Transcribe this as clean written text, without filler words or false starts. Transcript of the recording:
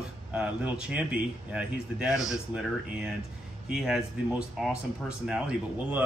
Little Champy. He's the dad of this litter, and he has the most awesome personality. But we'll